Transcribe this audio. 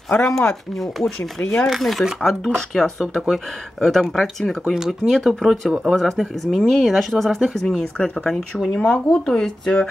Аромат у него очень приятный, то есть отдушки особо такой там противной какой-нибудь нету, против возрастных изменений. Насчет возрастных изменений сказать пока ничего не могу, то есть